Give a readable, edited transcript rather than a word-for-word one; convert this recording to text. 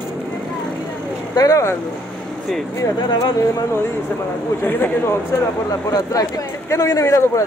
¿Está grabando? Sí. Mira, está grabando y además nos dice, Maracucha. Mira que nos observa por atrás. ¿Qué nos viene mirando por atrás?